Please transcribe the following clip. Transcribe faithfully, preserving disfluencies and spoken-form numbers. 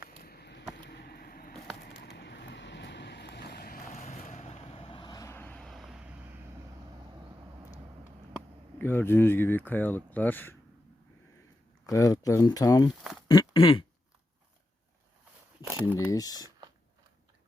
Gördüğünüz gibi kayalıklar. Kayalıkların tam içindeyiz.